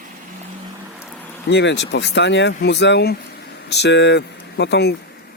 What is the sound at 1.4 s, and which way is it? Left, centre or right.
Speech, left.